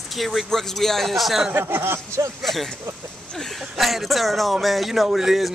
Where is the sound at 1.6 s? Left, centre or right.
Right.